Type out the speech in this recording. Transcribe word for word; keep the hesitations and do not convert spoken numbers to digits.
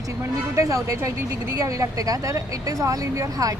पण मी कुठे जाऊ? त्याच्यासाठी डिग्री घ्यावी लागते का? तर it is all in your heart.